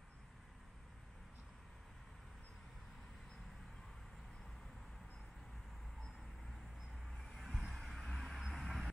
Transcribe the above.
(no speech)